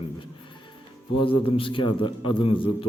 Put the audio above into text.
Bu hazırladığımız kağıda adınızı,